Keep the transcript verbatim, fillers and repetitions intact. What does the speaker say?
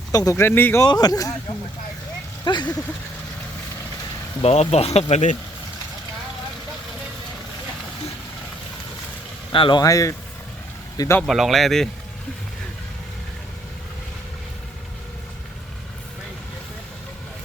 ต้องถูกเส้นนี้ก่อน บอบอบมานี่ อ่ะลองให้ พี่ท็อปมาลองแรกดิ